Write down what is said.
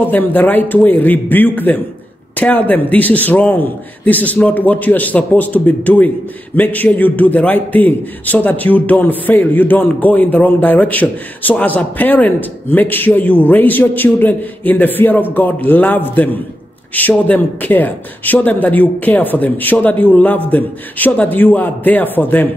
Them the right way, rebuke them. Tell them this is wrong. This is not what you are supposed to be doing. Make sure you do the right thing so that you don't fail, you don't go in the wrong direction. So as a parent, make sure you raise your children in the fear of God. Love them. Show them care. Show them that you care for them. Show that you love them. Show that you are there for them.